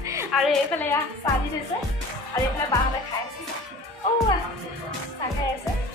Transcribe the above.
আৰু এইফালে এয়া চাহ দি থৈছে আৰু এইফালে বাহঁতে খাই আছে। অ' চাহ খাই আছে।